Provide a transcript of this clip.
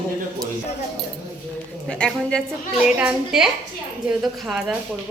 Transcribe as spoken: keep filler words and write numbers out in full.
তো এখন যাচ্ছে প্লেট আনতে, যেহেতু খাওয়া দাওয়া করবো।